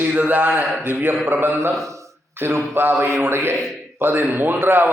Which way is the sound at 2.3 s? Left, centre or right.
Right.